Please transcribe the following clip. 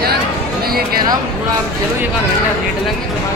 मैं ये कह रहा हूँ थोड़ा चलो एक आध घंटा लेट लेंगे।